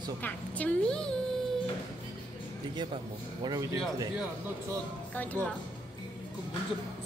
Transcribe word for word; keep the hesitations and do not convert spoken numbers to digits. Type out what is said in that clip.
Back to me. 얘기해봐 뭐. What are we doing today? 야, 너 저 Going to mall. 그 문제.